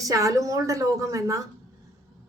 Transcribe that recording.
ശാലുമോളുടെ ലോകം എന്ന